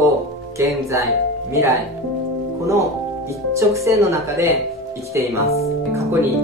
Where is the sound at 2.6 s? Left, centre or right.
Centre.